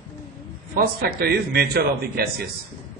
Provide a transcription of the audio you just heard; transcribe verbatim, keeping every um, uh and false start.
First factor is nature of the gaseous.